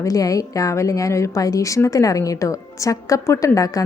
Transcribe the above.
രാവിലെ ഞാനൊരു പരീക്ഷണത്തിന് ഇറങ്ങിയിട്ടോ, ചക്കപ്പുട്ടുണ്ടാക്കാൻ.